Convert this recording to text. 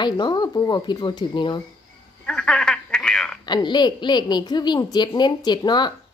อีกเนาะ ปู่เว้าผิดเว้าถูกนี่เนาะ เนี่ย อันเลขนี่คือวิ่ง 7 เน้น 7 เนาะ